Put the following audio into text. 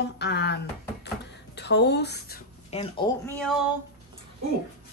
On toast and oatmeal. Ooh.